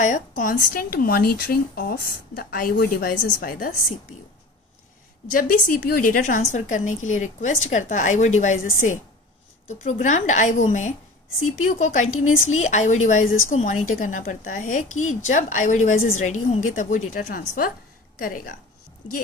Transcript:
Constant monitoring of the IO devices by the CPU. जब भी CPU data transfer करने के लिए रिक्वेस्ट करता है IO devices से, तो प्रोग्राम्ड IO में CPU को continuously IO devices को मॉनिटर करना पड़ता है कि जब IO devices ready होंगे तब वो डेटा ट्रांसफर करेगा। ये।